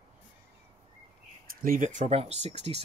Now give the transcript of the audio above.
Leave it for about 60